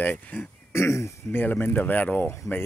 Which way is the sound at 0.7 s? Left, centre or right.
Left.